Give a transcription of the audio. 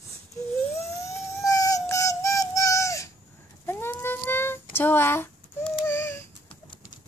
나나나나. 좋아.